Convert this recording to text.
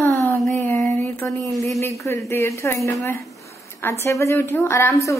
मेरी तो नींद ही नहीं खुलती है ठंड में। आज 6 बजे उठी हूँ, आराम से।